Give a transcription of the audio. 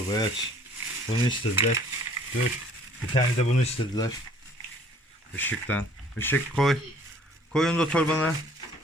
Aç. Bunu istediler. Dur. Bir tane de bunu istediler. Işıktan. Işık koy. Koy onu da torbana.